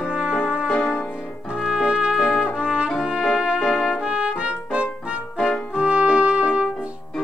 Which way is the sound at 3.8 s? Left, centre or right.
Right.